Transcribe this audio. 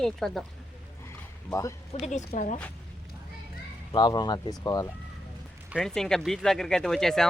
చూద్దాం. బా. ఫుడ్ తీసుకున్నారా? లోపల ఉన్నది తీసుకోవాలి ఫ్రెండ్స్. ఇంకా బీచ్ దగ్గరికి అయితే వచ్చేసాం.